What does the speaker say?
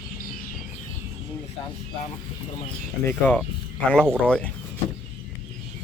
33ประมาณ อันนี้ก็ถังละ600